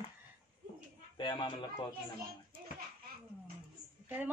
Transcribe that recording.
Te ma man la ko na ma.